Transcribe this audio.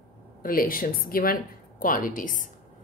relations, given quantities.